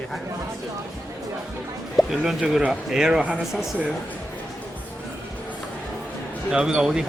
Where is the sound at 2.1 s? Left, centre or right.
Centre.